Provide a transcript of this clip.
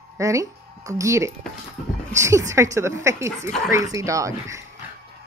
Ready? Go get it. Jeez, right to the face, you crazy dog.